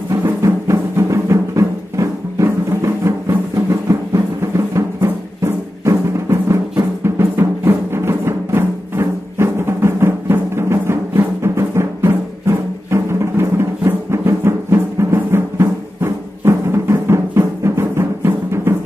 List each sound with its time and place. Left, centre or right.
0.1 s music: right
3.9 s drum: right
4.7 s music: right